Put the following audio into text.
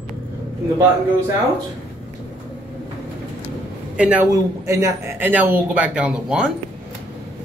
And the button goes out. And now we'll go back down to 1.